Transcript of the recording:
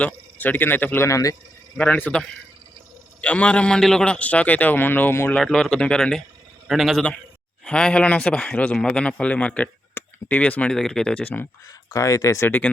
Shed కింద అయితే ఫుల్గానే ఉంది. ఇంకా రండి చూద్దాం. ఎంఆర్ఎం మండీలో కూడా స్టాక్ అయితే ఒక మూడు లాట్ల వరకు దింపారండి. రండి ఇంకా చూద్దాం. హాయ్, హలో, నమస్తే బా. ఈరోజు మదనపల్లి మార్కెట్ టీవీఎస్ మండి దగ్గరికి అయితే వచ్చేసినాము. కాయ అయితే షెడ్ కింద.